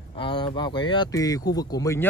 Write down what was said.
Vào cái tùy khu vực của mình nhá.